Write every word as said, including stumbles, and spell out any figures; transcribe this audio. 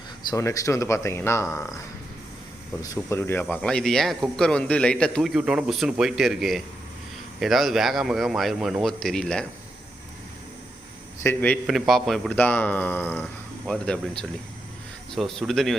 So next வந்து பார்த்தீங்கன்னா ஒரு சூப்பர் வீடியோ பார்க்கலாம். இது ஏன் குக்கர் வந்து லைட்டாக தூக்கி விட்டோன்னே புஷ்ஷுன்னு போயிட்டே இருக்கே, ஏதாவது வேகாம வேகாமல் ஆயிருமோ என்னவோ தெரியல. சரி, வெயிட் பண்ணி பார்ப்போம் எப்படி தான் வருது அப்படின்னு சொல்லி. ஸோ சுடுதண்ணி.